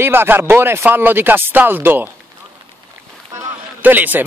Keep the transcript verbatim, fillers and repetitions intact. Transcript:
Arriva Carbone, fallo di Castaldo. Telese.